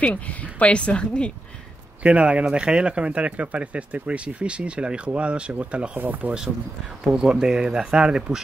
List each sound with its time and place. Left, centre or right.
0.0 s speech: left
2.0 s speech: right
5.9 s speech: right
7.2 s speech: centre